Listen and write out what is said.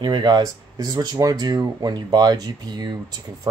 Anyway, guys, this is what you want to do when you buy a GPU to confirm.